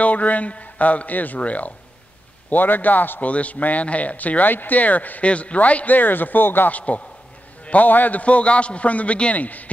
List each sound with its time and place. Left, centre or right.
0.0 s speech: left
2.5 s a man's voice: left
3.3 s speech: left
5.2 s speech: left
5.9 s speech: left
6.7 s a man's voice: left
8.2 s speech: left